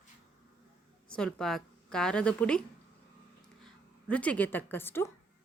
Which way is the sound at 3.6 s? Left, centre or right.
Centre.